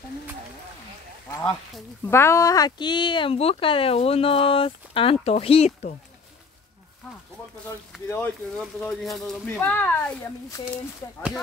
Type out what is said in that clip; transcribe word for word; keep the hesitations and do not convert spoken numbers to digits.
Vamos aquí en busca de unos antojitos. ¿Cómo empezó el video hoy? Que no empezó diciendo lo mismo. Vaya, mi gente.